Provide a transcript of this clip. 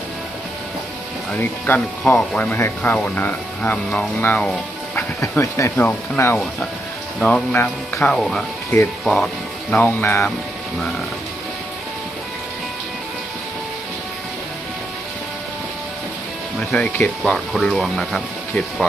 อันนี้กั้นคอกไว้ไม่ให้เข้านะฮะห้ามน้องเน่า ไม่ใช่น้องเน่าฮะน้องน้ำเข้าฮะเขตปลอดน้องน้ำนะ ไม่ใช่เขตปลอดคนลวงนะครับ เขตปลอด